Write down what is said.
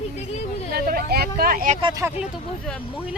না, তবে একা একা থাকলে তো মহিলা।